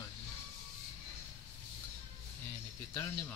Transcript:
And if you turn them